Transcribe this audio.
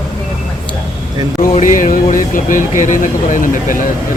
നിങ്ങൾക്ക് മനസ്സിലാവും. 80 കോടി 70 കോടി ക്ലബിൽ കയറി എന്നൊക്കെ പറയുന്നുണ്ട്. ഇപ്പം എല്ലാ.